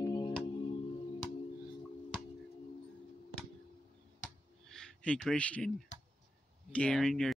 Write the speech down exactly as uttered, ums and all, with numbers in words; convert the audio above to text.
Hey, Christian. Yeah. Darren, your.